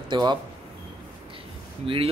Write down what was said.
सकते हो आप। वीडियो।